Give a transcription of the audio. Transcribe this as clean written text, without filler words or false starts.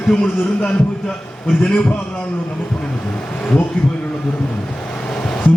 ഏറ്റവും കൂടുതൽ ദുരന്തം അനുഭവിച്ച ഒരു ജനവിഭാഗങ്ങളാണല്ലോ നമുക്കുള്ളത്. ഓഖി പോലുള്ള ദുരന്തങ്ങൾ.